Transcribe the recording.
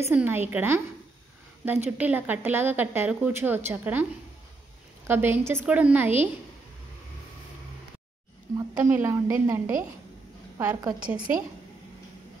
ఉన్నాయి ఇక్కడ. దాని చుట్టూ ఇలా కట్టలాగా కట్టారు, కూర్చోవచ్చు అక్కడ. ఒక బెంచెస్ కూడా ఉన్నాయి. మొత్తం ఇలా ఉండిందండి పార్క్ వచ్చేసి.